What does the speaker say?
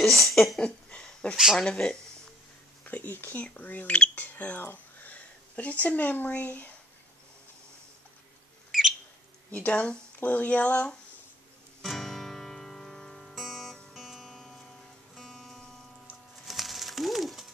In the front of it, but you can't really tell. But it's a memory. You done, little yellow? Ooh.